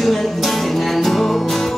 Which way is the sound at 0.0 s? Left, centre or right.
Centre.